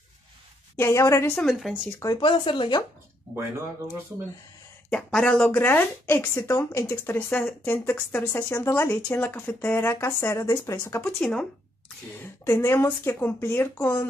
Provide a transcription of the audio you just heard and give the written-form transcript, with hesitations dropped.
Y ahora resumen, Francisco. ¿Y puedo hacerlo yo? Bueno, hago el resumen. Ya, para lograr éxito en texturización de la leche en la cafetera casera de espresso cappuccino, tenemos que cumplir con